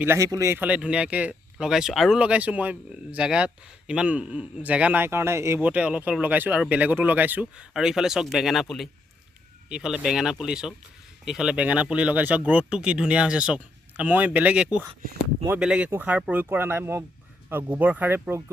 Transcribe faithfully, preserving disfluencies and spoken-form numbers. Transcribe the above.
বিলাহী পুলি এইফালে ধুনীয়াকৈ লগাইছোঁ আৰু লগাইছোঁ। মই জেগাত ইমান জেগা নাই কাৰণে এইবোৰতে অলপ চলপ লগাইছোঁ আৰু বেলেগতো লগাইছোঁ। আৰু এইফালে চাওক বেঙেনা পুলি, এইফালে বেঙেনা পুলি চাওক, এইফালে বেঙেনা পুলি লগাইছোঁ। চাওক গ্ৰ'থটো কি ধুনীয়া হৈছে চাওক। মই বেলেগ একো মই বেলেগ একো সাৰ প্ৰয়োগ কৰা নাই, মই গোবৰ সাৰে প্ৰয়োগ।